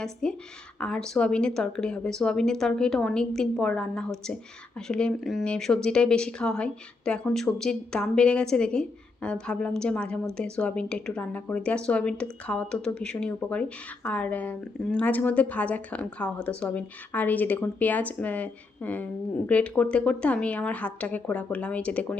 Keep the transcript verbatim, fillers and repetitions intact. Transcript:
দিয়ে আর সোয়াবিনের তরকারি হবে। সোয়াবিনের তরকারিটা অনেক দিন পর রান্না হচ্ছে। আসলে সবজিটাই বেশি খাওয়া হয়, তো এখন সবজির দাম বেড়ে গেছে দেখে ভাবলাম যে মাঝে মধ্যে সোয়াবিনটা একটু রান্না করে দিই। আর সোয়াবিনটা খাওয়া তো তো ভীষণই উপকারী। আর মাঝে মধ্যে ভাজা খাওয়া হতো সোয়াবিন। আর এই যে দেখুন পেঁয়াজ গ্রেট করতে করতে আমি আমার হাতটাকে খোঁড়া করলাম। এই যে দেখুন।